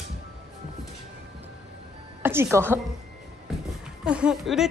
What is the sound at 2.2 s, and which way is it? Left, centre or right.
Speech, centre.